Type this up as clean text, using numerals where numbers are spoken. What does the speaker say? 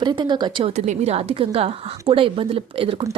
విపరీతంగా ఖర్చు అవుతుంది. మీరు ఆర్థికంగా కూడా ఇబ్బందులు ఎదుర్కొంటారు.